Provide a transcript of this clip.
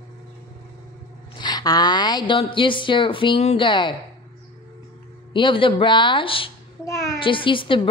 I don't use your finger. You have the brush? Yeah. Just use the